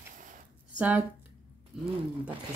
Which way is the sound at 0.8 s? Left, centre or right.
Centre.